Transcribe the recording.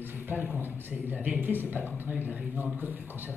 La vérité, c'est pas le contenu de la réunion de concertation.